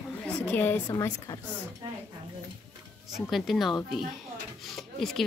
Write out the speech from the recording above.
Isso aqui são mais caros. 59. Esse aqui.